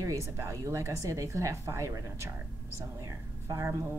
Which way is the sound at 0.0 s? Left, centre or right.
Right.